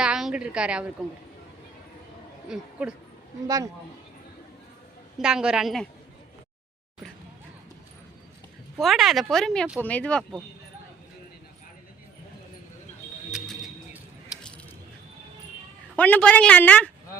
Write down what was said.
அங்கிட்டு இருக்காரு, அவருக்கும் கொடு. ம் கொடு. வாங்க. இந்தாங்க ஒரு அண்ணன். கொடு. போடாத, பொறுமையாக போ, மெதுவாக போ. ஒன்று போதுங்களா அண்ணா?